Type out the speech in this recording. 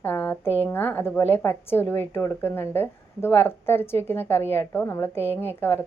തേങ്ങ അതുപോലെ പച്ച ഉലുവ ഇട്ട് കൊടുക്കുന്നുണ്ട്. ഇത് വറുത്തരച്ച് വെക്കുന്ന കറിയാട്ടോ. നമ്മൾ തേങ്ങയൊക്കെ.